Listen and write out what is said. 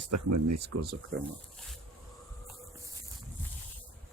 Хмельницького, зокрема.